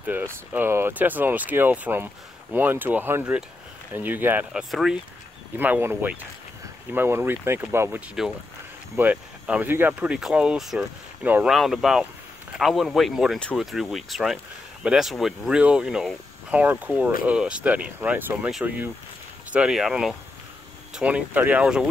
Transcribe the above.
The test is on a scale from 1 to 100, and you got a 3, you might want to wait. You might want to rethink about what you're doing. But if you got pretty close or, you know, around about, I wouldn't wait more than 2 or 3 weeks, right? But that's with real, you know, hardcore studying, right? So make sure you study, I don't know, 20, 30 hours a week.